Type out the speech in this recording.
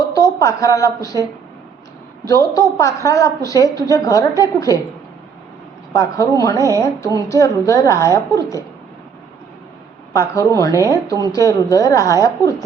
तो पाखराला पुसे, जो तो पाखराला पुसे, तुझे घरटे कुठे? पाखरू म्हणे तुमचे हृदय राहाया पुरते. पाखरू म्हणे तुमचे हृदय राहाया पुरते.